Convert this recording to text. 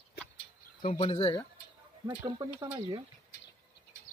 कंपनीचं आहे का? नाही, कंपनीचा नाही आहे.